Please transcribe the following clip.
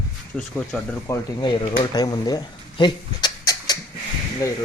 చూసుకోవచ్చు udder quality. ఇంకా 20 రోజులు టైం ఉంది. హే, ఇంకా 20.